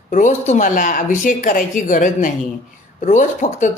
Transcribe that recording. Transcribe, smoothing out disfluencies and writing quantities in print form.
रोज तुम्हाला अभिषेक करायची गरज नाही. रोज फक्त.